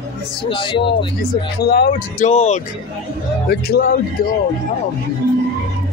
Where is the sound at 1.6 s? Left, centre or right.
Left.